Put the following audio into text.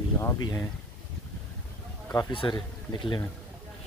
यहाँ भी हैं काफ़ी सारे निकले हुए।